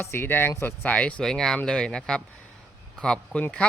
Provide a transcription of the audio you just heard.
สีแดงสดใสสวยงามเลยนะครับ ขอบคุณครับ